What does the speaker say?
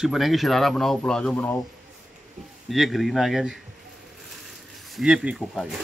बनेगी, शरारा बनाओ, प्लाजो बनाओ। ये ग्रीन आ गया जी, ये पीकॉक आ गया।